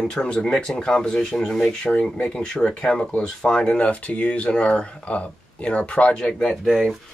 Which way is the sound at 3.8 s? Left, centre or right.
Left.